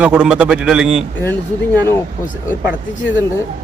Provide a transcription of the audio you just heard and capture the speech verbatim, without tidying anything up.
കുടുംബത്തെ പറ്റിയിട്ട് അല്ലെങ്കിൽ രേണുസുധി ഞാൻ ഓപ്പോസിറ്റ് ഒരു പടത്തിൽ ചെയ്തിട്ടുണ്ട്.